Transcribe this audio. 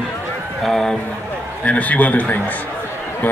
And a few other things.